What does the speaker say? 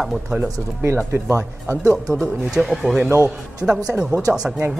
Một thời lượng sử dụng pin là tuyệt vời, ấn tượng tương tự như chiếc Oppo Reno. Chúng ta cũng sẽ được hỗ trợ sạc nhanh.